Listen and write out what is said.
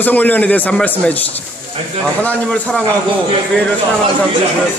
영성훈련에 대해서 한 말씀 해주시죠. 하나님을 사랑하고 교회를 사랑하는 사람들이 모여서.